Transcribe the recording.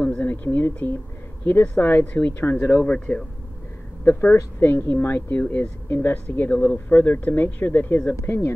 In a community, he decides who he turns it over to. The first thing he might do is investigate a little further to make sure that his opinion.